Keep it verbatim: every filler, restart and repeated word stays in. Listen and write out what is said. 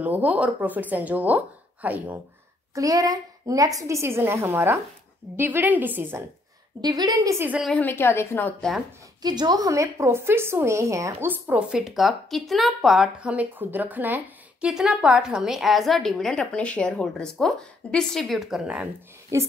लो हो और प्रॉफिट्स हैं जो वो हाई हो। क्लियर है? नेक्स्ट डिसीजन है हमारा dividend decision. Dividend decision में हमें क्या देखना होता है कि जो हमें प्रॉफिट्स हुए हैं उस प्रॉफिट का कितना पार्ट हमें खुद रखना है, कितना पार्ट हमें as a dividend अपने शेयर होल्डर्स को डिस्ट्रीब्यूट करना है। इस।